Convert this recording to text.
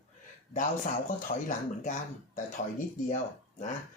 ดาวเสาร์ก็ถอยหลังเหมือนกัน แต่ถอยนิดเดียวนะ